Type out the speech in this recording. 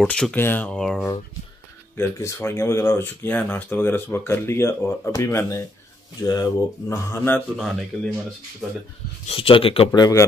उठ चुके हैं और घर की सफाइयाँ वगैरह हो चुकी हैं, नाश्ता वगैरह सुबह कर लिया और अभी मैंने जो है वो नहाना है। तो नहाने के लिए मैंने सबसे पहले सोचा कि कपड़े वगैरह।